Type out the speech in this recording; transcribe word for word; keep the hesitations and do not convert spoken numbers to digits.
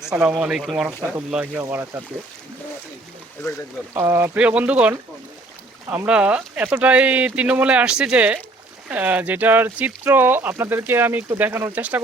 আসসালামু আলাইকুম রহমতুল্লাহি বারাকাতু। প্রিয় বন্ধুগণ, আমরা এতটাই তৃণমূলে আসছি যে আহ, যেটার চিত্র আপনাদেরকে আমি একটু দেখানোর চেষ্টা।